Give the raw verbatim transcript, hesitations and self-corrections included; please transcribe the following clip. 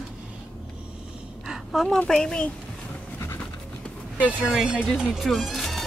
Oh, my baby. It's for me. I just need two.